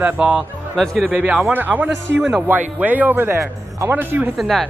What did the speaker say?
That ball. Let's get it, baby. I want to see you in the white, way over there. I want to see you hit the net.